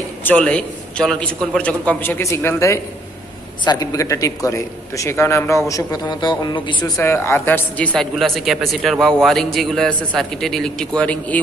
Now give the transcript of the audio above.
চলে, চলার কিছুক্ষণ পর যখন কম্প্রেসারকে সিগন্যাল দেয় সার্কিট ব্রেকারটা টিপ করে। তো সে কারণে আমরা অবশ্য প্রথমত অন্য কিছু আদার্স যে সাইডগুলো আছে, ক্যাপাসিটর বা ওয়ারিং যেগুলো আছে সার্কিটের ইলেকট্রিক ওয়ারিং, এই